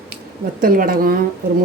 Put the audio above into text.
வத்தல் வடகம் ஒரு.